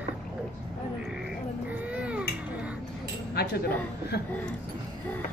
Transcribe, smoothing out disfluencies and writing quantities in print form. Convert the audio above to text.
I took it off.